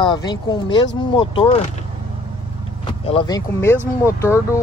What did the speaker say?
Vem com o mesmo motor. Ela vem com o mesmo motor do